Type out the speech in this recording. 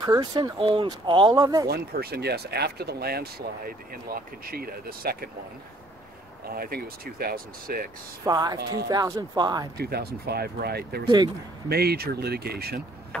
Person owns all of it? One person, yes. After the landslide in La Conchita, the second one, I think it was 2006. 2005. 2005, right. There was a major litigation.